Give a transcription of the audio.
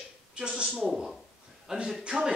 just a small one. And it had come